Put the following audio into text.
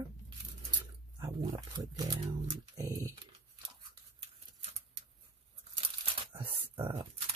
I want to put down a